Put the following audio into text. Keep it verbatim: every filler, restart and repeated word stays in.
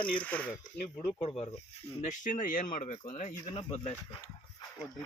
ನೀರು ಕೊಡಬೇಕು, ನೀವು ಬುಡಕ್ ಕೊಡಬಾರ್ದು. ನೆಕ್ಸ್ಟ್ ಇಂದ ಏನ್ ಮಾಡಬೇಕು ಅಂದ್ರೆ ಇದನ್ನ ಬದಲಾಯಿಸ್ಬೇಕು.